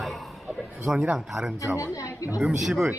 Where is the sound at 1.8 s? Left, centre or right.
Left.